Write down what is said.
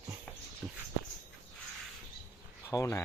เผาหนา